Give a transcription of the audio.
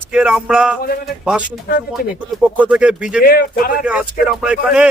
আজকের আমরা বাসন্তী মন্ডলের পক্ষ থেকে, বিজেপির পক্ষ থেকে আজকের আমরা এখানে।